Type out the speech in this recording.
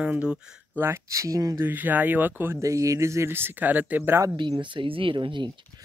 Latindo já, e eu acordei eles, eles ficaram até brabinhos, vocês viram, gente?